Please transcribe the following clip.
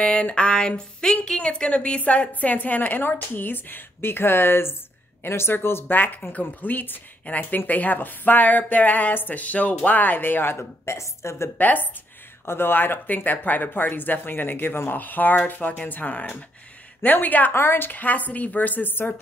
And I'm thinking it's gonna be Santana and Ortiz because Inner Circle's back and complete, and I think they have a fire up their ass to show why they are the best of the best. Although I don't think that Private Party's definitely gonna give them a hard fucking time. Then we got Orange Cassidy versus Sir